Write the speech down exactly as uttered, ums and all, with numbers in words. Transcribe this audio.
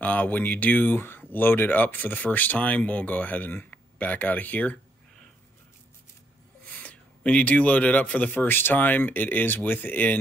Uh, when you do load it up for the first time, we'll go ahead and back out of here. When you do load it up for the first time, it is within